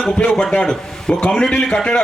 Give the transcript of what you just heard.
ఉపయోగపడ్డాడు. ఒక కమ్యూనిటీని.